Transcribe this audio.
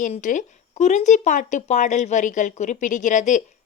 என்று குறிஞ்சிப்பாட்டு பாடல் வரிகள் குறிப்பிடுகிறது.